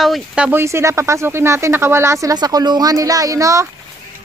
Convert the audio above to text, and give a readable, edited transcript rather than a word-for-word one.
Taboy sila, papasukin natin. Nakawala sila sa kulungan nila, you know.